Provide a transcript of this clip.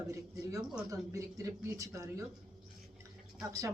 Biriktiriyorum. Oradan biriktirip bir çıkarıyorum. Akşam.